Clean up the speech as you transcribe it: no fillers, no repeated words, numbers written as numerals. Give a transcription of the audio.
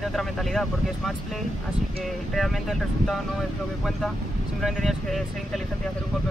Otra mentalidad, porque es match play, así que realmente el resultado no es lo que cuenta, simplemente tienes que ser inteligente y hacer un golpe.